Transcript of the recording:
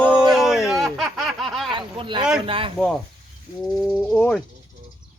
ย กันคนละคนนะ บ่โอ้ย